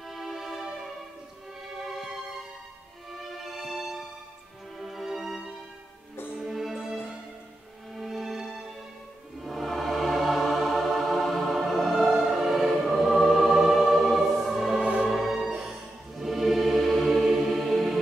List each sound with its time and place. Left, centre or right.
0.1 s music: centre
3.1 s music: centre
14.8 s music: right
15.0 s music: centre